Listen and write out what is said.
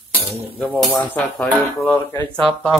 Ini mau masak sayur telur kecap tahu.